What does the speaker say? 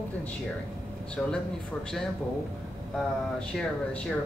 Content sharing. So let me, for example, share.